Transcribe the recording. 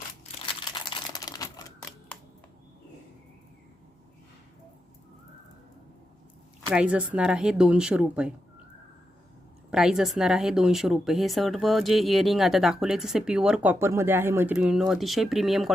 Price असणार आहे 200 रुपये. प्राईज असणार आहे 200 रुपये. हे सर्व जे इयरिंग आता दाखवले, जसे प्युअर कॉपरमध्ये आहे मैत्रिणींनो, अतिशय प्रीमियम.